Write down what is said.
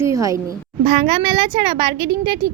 হয়নি। ভাঙা মেলা ছাড়া বার্গেনিংটা ঠিক।